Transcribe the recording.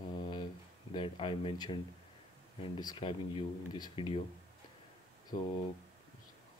that I mentioned and describing you in this video. So.